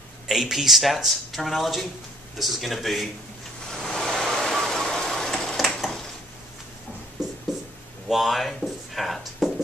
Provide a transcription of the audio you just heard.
AP stats terminology, this is going to be y hat.